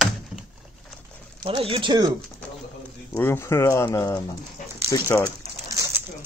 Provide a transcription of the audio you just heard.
Why not YouTube? We're gonna put it on TikTok.